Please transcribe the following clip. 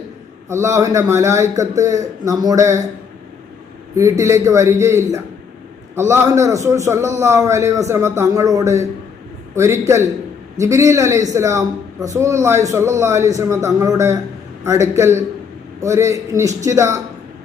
അള്ളാഹുവിന്റെ മലായിക്കത്ത് നമ്മുടെ വീട്ടിലേക്ക് വരികയില്ല. അള്ളാഹുവിന്റെ റസൂൽ സല്ലല്ലാഹു അലൈഹി വസല്ലമ തങ്ങളോട് ഒരിക്കൽ ജിബ്രീൽ അലൈഹി സ്വലാം റസൂലുള്ളാഹി സ്വല്ലല്ലാഹു അലൈഹി വസല്ലമ തങ്ങളുടെ അടുക്കൽ ഒരു നിശ്ചിത